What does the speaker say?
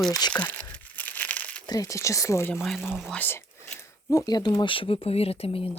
Третє число я маю на увазі. Ну, я думаю, що ви повірите мені.